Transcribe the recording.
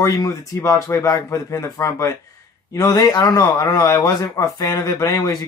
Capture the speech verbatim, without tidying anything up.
Or you move the tee box way back and put the pin in the front. But, you know, they, I don't know, I don't know. I wasn't a fan of it. But anyways, you